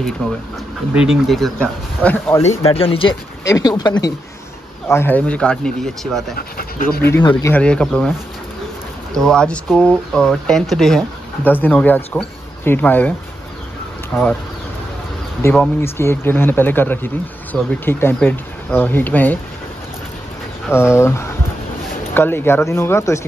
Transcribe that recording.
Heat में हो गए। ब्रीडिंग देख सकते हैं। ओली बैठ जाओ नीचे, ये भी ऊपर नहीं। और है मुझे काट नहीं रही, अच्छी बात है। देखो ब्लीडिंग हो रही है हरे कपड़ों में। तो आज इसको 10th day है, 10 दिन हो गए आज को हीट में आए हुए। और डिवॉर्मिंग इसकी 1-1.5 महीने पहले कर रखी थी। सो अभी ठीक टाइम पे हीट में है। कल 11 दिन होगा तो इसके।